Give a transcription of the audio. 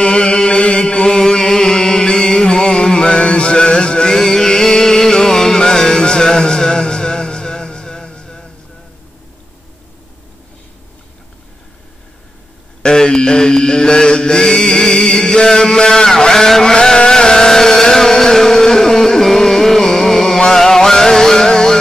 لكل همزة لمزة. الذي جمع مالا.